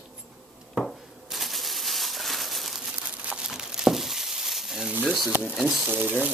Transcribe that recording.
And this is an insulator.